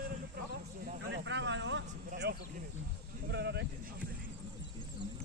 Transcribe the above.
Doprava, jo? Jo. Dobré, Radek.